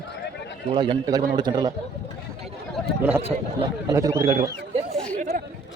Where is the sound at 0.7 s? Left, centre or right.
Centre.